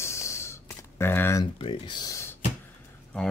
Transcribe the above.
And base. All